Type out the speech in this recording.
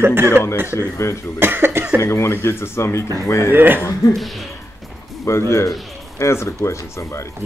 Can get on that shit eventually. This nigga want to get to something he can win on. But yeah, answer the question, somebody.